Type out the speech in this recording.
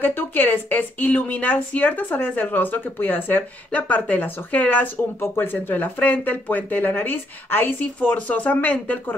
Lo que tú quieres es iluminar ciertas áreas del rostro, que pudiera ser la parte de las ojeras, un poco el centro de la frente, el puente de la nariz. Ahí sí, forzosamente el corrector.